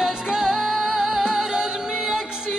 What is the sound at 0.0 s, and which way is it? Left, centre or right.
Music, centre.